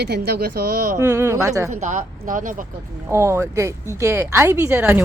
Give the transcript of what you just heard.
된다고 해서 여기다 맞아요. 우선 나눠봤거든요. 이게 아이비 제라늄.